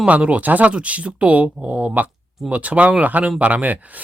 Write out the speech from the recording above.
만으로 자사주 취득도 막 뭐 처방을 하는 바람에.